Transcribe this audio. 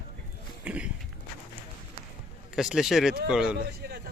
कसल्या शर्यत पळवलं?